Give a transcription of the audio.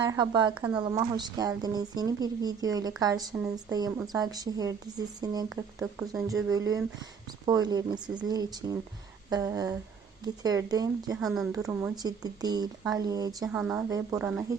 Merhaba, kanalıma hoş geldiniz. Yeni bir video ile karşınızdayım. Uzak Şehir dizisinin 49. bölüm spoilerini sizler için getirdim. Cihan'ın durumu ciddi değil. Ali'ye, Cihan'a ve Boran'a hiç